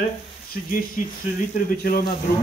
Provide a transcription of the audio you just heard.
33 litry wycielona druga.